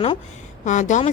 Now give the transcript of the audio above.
దోమలు.